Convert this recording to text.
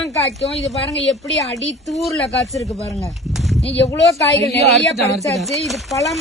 காய்க்கும். இது பாருங்க எப்படி அடி தூர்ல காய்ச்சிருக்கு பாருங்க. எவ்வளவு காய்கள் நிறைய பறிச்சாச்சு. இது பழம்.